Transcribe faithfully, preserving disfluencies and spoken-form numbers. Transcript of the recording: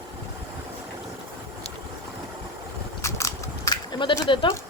এর মধ্যে একটু দে তো।